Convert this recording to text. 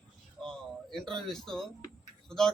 Interview ఇస్తూ సుధా.